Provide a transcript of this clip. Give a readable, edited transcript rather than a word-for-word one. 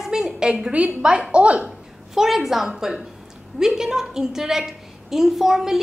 Been agreed by all. For example, we cannot interact informally.